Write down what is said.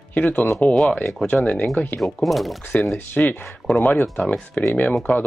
ヒルトンの方は、こちらね、年会費6万6000円ですし、このマリオットアメックスプレミアムカード。